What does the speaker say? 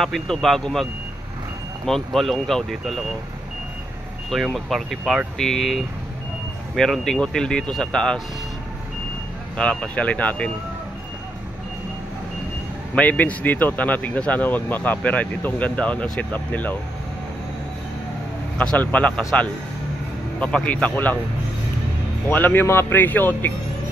Hanapin to bago mag Mount Balungao. Dito lang oh. Gusto yung mag party party. Meron ding hotel dito sa taas. Tara, pasyalin natin. May events dito. Tanatig na sana wag makopyright. Ito ang ganda oh, ng setup nila oh. Kasal pala, kasal. Papakita ko lang. Kung alam yung mga presyo,